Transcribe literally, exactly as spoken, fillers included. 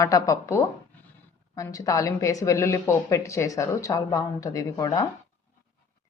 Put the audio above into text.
టమాటా పప్పు మంచి తాలింపు వేసి వెల్లుల్లి పోపు పెట్టి చేశారు, చాలా బాగుంటుంది ఇది కూడా.